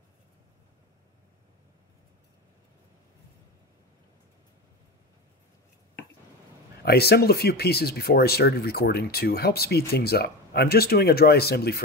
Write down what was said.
I assembled a few pieces before I started recording to help speed things up. I'm just doing a dry assembly for